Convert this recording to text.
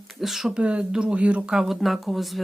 Щоб другий рукав однаково зв'язати.